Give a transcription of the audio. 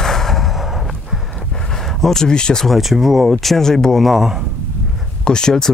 Oczywiście, słuchajcie, było ciężej było na Kościelcu.